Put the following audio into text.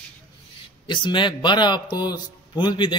इसमें 12 आपको पूंछ भी।